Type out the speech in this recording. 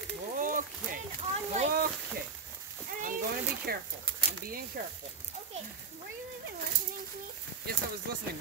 Okay. And on, like, Okay. I'm going to be careful. I'm being careful. Okay, were you even listening to me? Yes, I was listening.